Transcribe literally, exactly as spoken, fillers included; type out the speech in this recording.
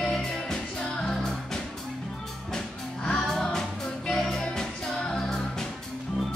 Your charm. I won't forget your charm.